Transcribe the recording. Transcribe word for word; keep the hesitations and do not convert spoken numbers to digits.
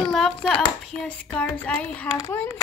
I love the L P S scarves. I have one.